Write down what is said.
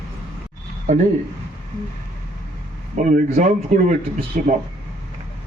అని మనం ఎగ్జామ్స్ కూడా పెట్టిస్తున్నాం.